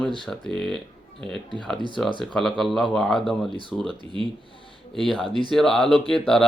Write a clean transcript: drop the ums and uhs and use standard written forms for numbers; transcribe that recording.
সাথে একটি হাদিসও আছে, খালাকাল্লাহু আদম আলী সুরতিহি, এই হাদিসের আলোকে তারা।